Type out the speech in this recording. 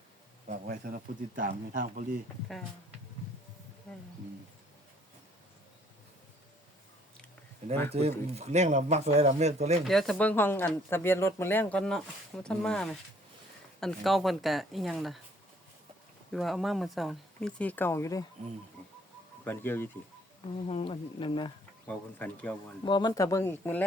ฝากไว้สำหรับผู้ติดตามในทางพอลี่ ค่ะ ค่ะ แล้วตัวเร่งเรามักตัวเราเร่งตัวเร่ง เดี๋ยวจะเบิ่งห้องอันทะเบียนรถมาแรงก่อนเนาะบ่ทันมาแหมอันเก่าเพิ่นก็อีหยังล่ะที่ว่าเอามาเมื่อเช้านี่มีสีเก่าอยู่เด้ อืม ฟันเกี่ยวอยู่ที่ อ๋อห้องอันนั่นนะ บ่เพิ่นฟันเกี่ยวบ่ บ่มันถ้าเบิ่งอีกมื้อแล